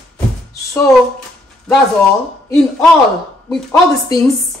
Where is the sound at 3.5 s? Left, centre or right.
Centre.